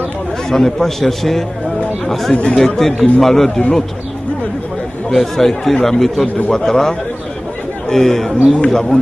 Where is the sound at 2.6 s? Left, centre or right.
Centre.